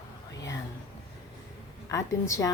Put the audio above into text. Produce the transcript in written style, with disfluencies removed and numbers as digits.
Ayan. Atin siyang